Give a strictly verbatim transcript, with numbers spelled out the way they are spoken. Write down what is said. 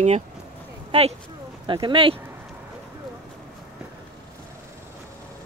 You. Hey, look at me.